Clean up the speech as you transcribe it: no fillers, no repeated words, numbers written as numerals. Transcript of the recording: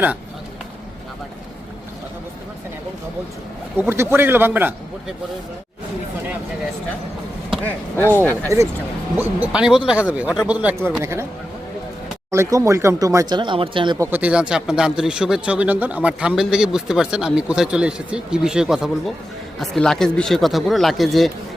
না। কথা বুঝতে পারছেন? এবং ডবল চুপ। উপর থেকে পড়ে গেলে ভাঙবে না? উপর থেকে পরে পিছনে আপনার রেস্টটা, হ্যাঁ। ও, এটা পানি বোতল রাখা যাবে, ওয়াটার বোতল রাখতে পারবেন এখানে। আলাইকুম, welcome to my channel. আমার চ্যানেলের পক্ষ থেকে জানছি আপনাদের আন্তরিক শুভেচ্ছা, অভিনন্দন। আমার থাম্বনেল দেখে বুঝতে পারছেন আমি কোথায় চলে এসেছি, কী বিষয়ে কথা বলবো। আজকে লাকেজ বিষয়ে কথা বলবো। লাকেজে।